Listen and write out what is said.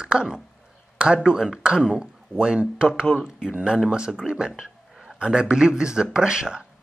KANU. KADU and KANU were in total unanimous agreement. And I believe this is the pressure.